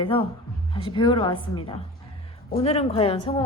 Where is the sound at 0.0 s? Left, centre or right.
Centre.